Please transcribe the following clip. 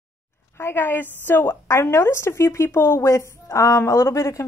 Hi guys, so I've noticed a few people with a little bit of